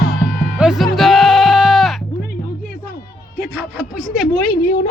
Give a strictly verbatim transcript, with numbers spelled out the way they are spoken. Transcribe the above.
맞습니다. 오늘 여기에서 이렇게 다 바쁘신데 모인 이유는.